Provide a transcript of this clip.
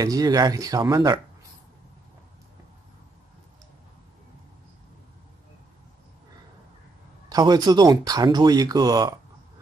点击这个 IT Commander，它会自动弹出一个。